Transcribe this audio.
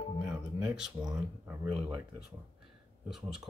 Now the next one, I really like this one. This one's called